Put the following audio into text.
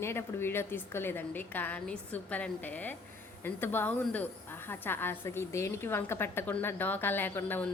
తినేటప్పుడు వీడియో తీసుకోలేదండి, కానీ సూపర్ అంటే ఎంత బాగుందో. ఆహా, అసలు దేనికి వంక పెట్టకుండా డోకా లేకుండా ఉంది.